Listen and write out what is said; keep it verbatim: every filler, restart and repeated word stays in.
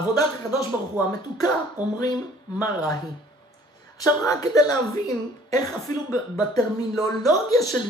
עבודת הקדוש ברוך הוא המתוקה, אומרים מרה היא. עכשיו רק כדי להבין איך אפילו בטרמינולוגיה של